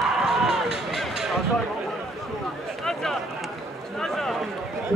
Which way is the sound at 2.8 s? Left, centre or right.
Centre.